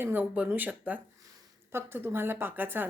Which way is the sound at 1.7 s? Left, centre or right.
Right.